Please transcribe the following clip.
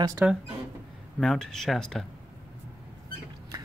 Shasta, Mount Shasta.